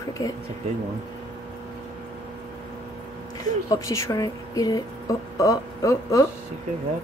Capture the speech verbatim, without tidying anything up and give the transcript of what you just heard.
Cricket. That's a big one. Oh, she's trying to get it. Oh, oh, oh, oh. She could have.